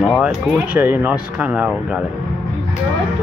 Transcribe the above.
Curte aí nosso canal, galera.